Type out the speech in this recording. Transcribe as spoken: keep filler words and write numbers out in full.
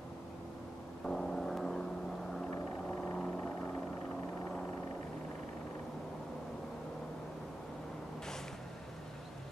(no speech)